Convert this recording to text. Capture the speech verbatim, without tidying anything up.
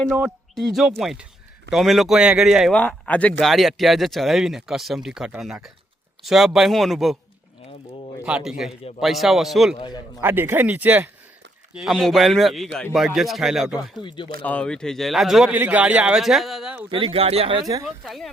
નો ત્રીજો પોઈન્ટ. તો અમે લોકો અહીંયા આગળ આવ્યા. આજે ગાડી અત્યારે જે ચડાવી ને, કસમથી ખતરનાક. સોયાબભાઈ, શું અનુભવ? ફાટી ગઈ, પૈસા વસૂલ. આ દેખાય નીચે, આ મોબાઈલ મેં ભાગ્ય જ ખાઈ લાવતો. આવી થઈ જાય. આ જુઓ, પેલી ગાડી આવે છે, પેલી ગાડી આવે છે.